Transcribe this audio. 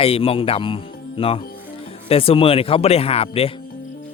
หม่องดำเนาะ แต่ซุมื้อนี้เขาบ่ได้หาบเด้